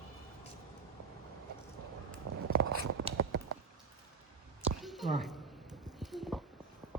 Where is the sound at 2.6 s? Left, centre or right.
Right.